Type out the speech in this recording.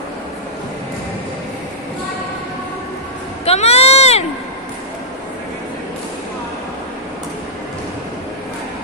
Come on!